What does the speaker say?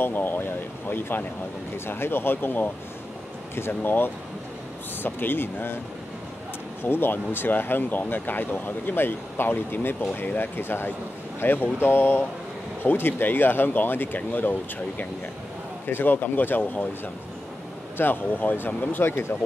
我，我又可以翻嚟開工。其實喺度開工，其實我十幾年啦，好耐冇試過喺香港嘅街道開工，因為《爆裂點》呢部戲呢，其實係喺好多好貼地嘅香港一啲景嗰度取景嘅。其實個感覺真係好開心，真係好開心。咁所以其實好。